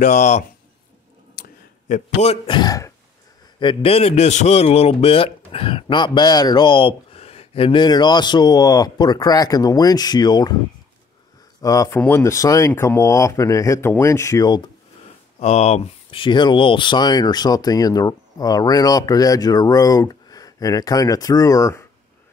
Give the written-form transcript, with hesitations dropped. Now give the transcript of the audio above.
It dented this hood a little bit, not bad at all. And then it also put a crack in the windshield from when the sign come off and it hit the windshield. She hit a little sign or something in the ran off the edge of the road, and it kind of threw her.